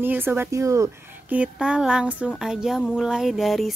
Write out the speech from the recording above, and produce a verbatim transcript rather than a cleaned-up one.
Yuk sobat yuk, kita langsung aja mulai dari